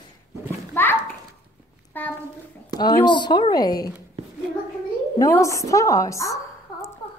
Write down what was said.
Bak. Ben bunu seçtim. I'm sorry. Bir bakabilir miyim? No stars. Ah.